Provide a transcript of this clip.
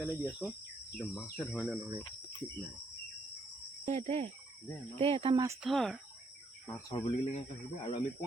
পেলাই দি আছোঁ, কিন্তু মাছে ধৰে নে ধৰে ঠিক নাই। দে দে। দে মাছ। দে, এটা মাছ ধৰ। মাছ ধৰ বুলি ক'লে কেনেকৈ আহিব আৰু আমি।